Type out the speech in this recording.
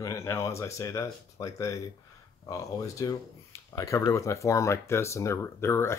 Doing it now as I say that, like they always do. I covered it with my forearm like this, and they're